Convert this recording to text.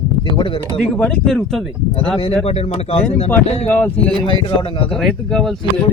దిగుబడి పెరుగుతుంది. దిగుబడి పెరుగుతుంది. అదే మెయిన్ ఇంపార్టెంట్ మనకు. మెయిన్ ఇంపార్టెంట్ కావాల్సింది. హైట్ రావడం కాదు. రైతుకు కావాల్సింది.